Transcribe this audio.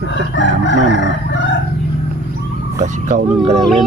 มา ก็สิ 91 ก็ได้เว้น